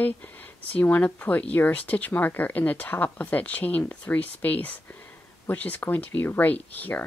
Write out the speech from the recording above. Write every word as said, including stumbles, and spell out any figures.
So you want to put your stitch marker in the top of that chain three space, which is going to be right here.